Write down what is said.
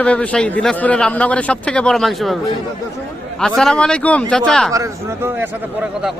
ব্যবসায়ী, দিনাজপুরের রামনগরের সব থেকে বড় মাংস ব্যবসায়ী। আসসালামু আলাইকুম চাচা।